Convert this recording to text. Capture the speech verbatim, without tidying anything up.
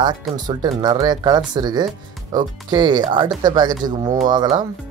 பிளாக்குன்னு சொல்லிட்டு நிறைய கலர்ஸ் இருக்குது. ஓகே, அடுத்த பேக்கேஜுக்கு மூவ் ஆகலாம்.